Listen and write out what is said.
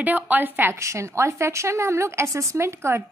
Olfaction. Olfaction में हम लोग असेसमेंट करते।